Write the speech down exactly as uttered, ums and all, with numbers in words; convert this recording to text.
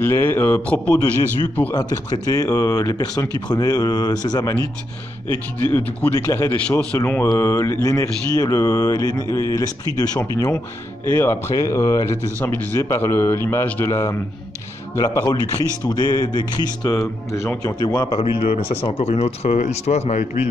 Les euh, propos de Jésus pour interpréter euh, les personnes qui prenaient euh, ces amanites et qui du coup déclaraient des choses selon euh, l'énergie et l'esprit de champignons. Et après, euh, elles étaient symbolisées par l'image de la, de la parole du Christ ou des, des Christ, euh, des gens qui ont été oints par l'huile. Mais ça, c'est encore une autre histoire, mais avec l'huile.